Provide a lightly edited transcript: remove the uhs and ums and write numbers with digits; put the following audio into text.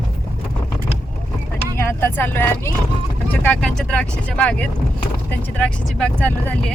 आणि आता चाललोय आम्ही आमच्या काकांच्या द्राक्षाच्या बागेत. त्यांची द्राक्षाची बाग चालू झाली आहे.